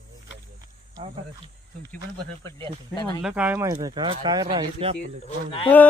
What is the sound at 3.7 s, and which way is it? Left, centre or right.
Speech, centre.